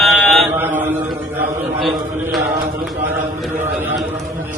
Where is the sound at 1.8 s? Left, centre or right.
Centre.